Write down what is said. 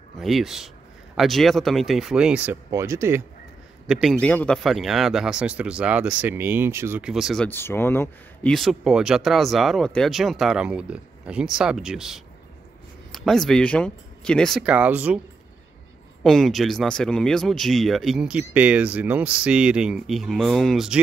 Não é isso? A dieta também tem influência? Pode ter. Dependendo da farinhada, ração extrusada, sementes, o que vocês adicionam, isso pode atrasar ou até adiantar a muda. A gente sabe disso. Mas vejam que nesse caso, onde eles nasceram no mesmo dia, em que pese não serem irmãos